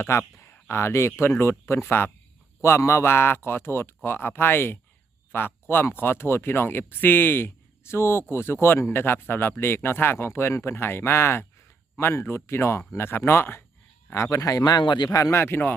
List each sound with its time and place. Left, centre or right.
0.0 s a man's voice: left
15.1 s a man's voice: left